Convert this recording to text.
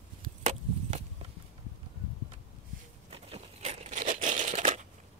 (no speech)